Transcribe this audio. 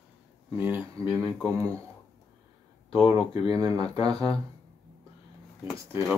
Miren, vienen como todo lo que viene en la caja.